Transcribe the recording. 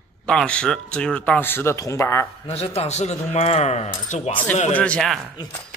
当时这就是当时的铜板。那是当时的铜板，这挖出来不值钱。